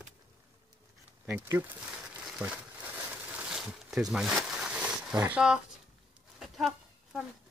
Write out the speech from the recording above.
Thank you. Right. Tis mine. I got a top from